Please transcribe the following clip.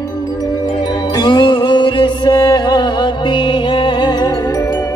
दूर से आती है।